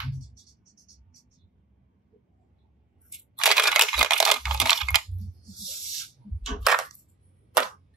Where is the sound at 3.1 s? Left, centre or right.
Centre.